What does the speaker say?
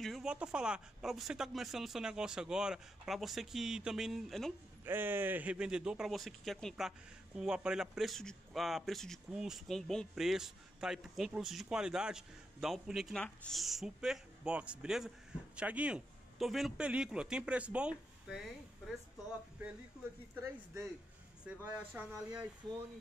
Eu volto a falar, para você que tá começando o seu negócio agora, para você que também não é revendedor, para você que quer comprar com o aparelho a preço de custo, com um bom preço, tá? E com produtos de qualidade, dá um pulinho aqui na Superbox, beleza? Thiaguinho, tô vendo película, tem preço bom? Tem, preço top, película aqui 3D. Você vai achar na linha iPhone.